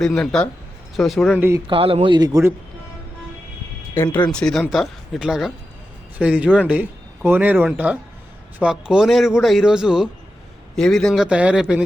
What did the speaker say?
పడిందంట. So చూడండి ఈ కాలము, ఇది గుడి ఎంట్రన్స్ ఇదంతా ఇట్లాగా. సో ఇది చూడండి కోనేరు అంట. సో ఆ కోనేరు కూడా ఈరోజు ఏ విధంగా తయారైపోయింది.